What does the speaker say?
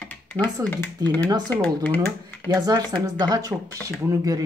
Nasıl gittiğini, nasıl olduğunu yazarsanız daha çok kişi bunu görecek.